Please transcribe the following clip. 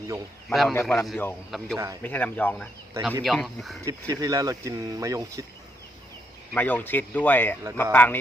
ยง มาเราเรียกว่าลำยง ลำยง ใช่ ไม่ใช่ลำยองนะ แต่คลิป ลำยอง คลิปที่แล้วเรากินมะยงชิด มายงชิดด้วย แล้วก็ มะปราง.